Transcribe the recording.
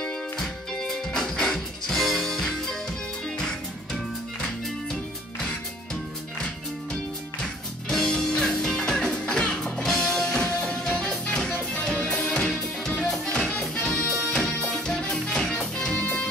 (no speech)